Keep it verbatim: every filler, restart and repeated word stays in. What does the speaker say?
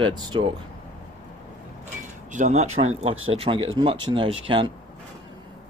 Dead stalk. You've done that, try and, like I said, try and get as much in there as you can.